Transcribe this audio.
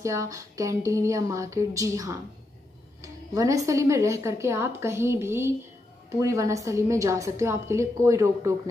या कैंटीन या मार्केट। जी हाँ, वनस्थली में रह करके आप कहीं भी पूरी वनस्थली में जा सकते हो, आपके लिए कोई रोक टोक।